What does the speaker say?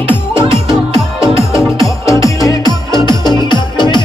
তোমায়। কথা দিলে কথা তুমি রাখবে।